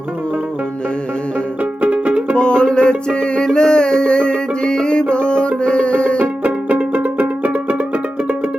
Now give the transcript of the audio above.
বলেছিলে জীবনে।